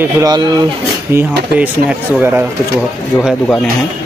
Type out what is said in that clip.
फिलहाल यहाँ पे स्नैक्स वगैरह कुछ जो है दुकानें हैं।